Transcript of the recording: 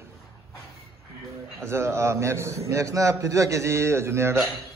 Aja Max na 55 kg junior da.